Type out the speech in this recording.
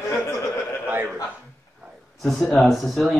Irish. Sicilian.